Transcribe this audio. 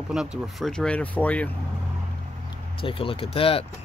Open up the refrigerator for you. Take a look at that.